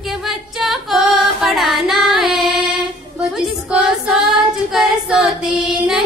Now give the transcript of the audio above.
के बच्चों को पढ़ाना है, वो जिसको सोच कर सोती नहीं।